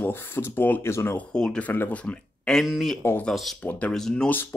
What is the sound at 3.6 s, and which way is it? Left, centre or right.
Speech, left.